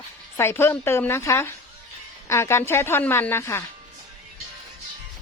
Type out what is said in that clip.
ใส่เพิ่มเติมนะคะ การแช่ท่อนมันนะคะ